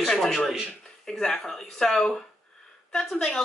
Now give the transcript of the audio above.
Formulation. Exactly. So that's something else.